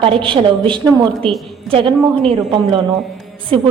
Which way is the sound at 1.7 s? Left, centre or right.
Centre.